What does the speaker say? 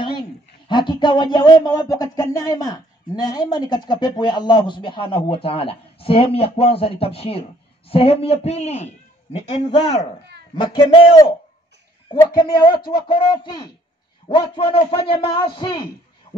Naim, hakika waja wema wapo katika neema. Neema ni katika pepo ya Allahu subhanahu wa ta'ala. Sehemu ya kwanza ni tabshir, sehemu ya pili ni indhar, makemeo, kuwakemea watu wakorofi, watu wanaofanya maasi.